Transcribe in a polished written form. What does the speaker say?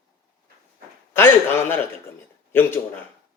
가장 강한 나라가 될 겁니다. 영적으로.